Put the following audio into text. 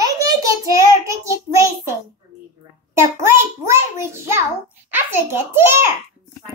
They get here to get racing. The Great Railway Show as I get here.